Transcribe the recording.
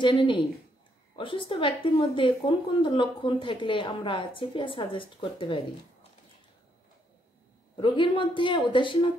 জেনে নিই অসুস্থ ব্যক্তির মধ্যে কোন কোন লক্ষণ থাকলে আমরা সিপিয়া সাজেস্ট করতে পারি। রোগীর মধ্যে উদাসীনতা।